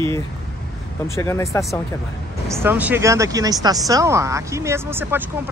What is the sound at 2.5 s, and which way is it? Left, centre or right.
Speech, centre.